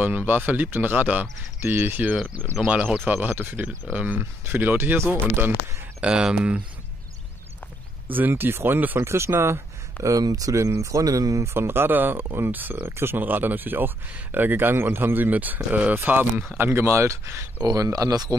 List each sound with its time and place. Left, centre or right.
0.0 s speech: right
3.6 s speech: centre
4.2 s speech: right
5.9 s speech: centre
8.1 s speech: right
10.0 s speech: right
11.4 s speech: right
17.6 s speech: right